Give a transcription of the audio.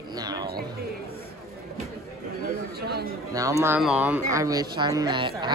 Now. Now my mom, I wish I met.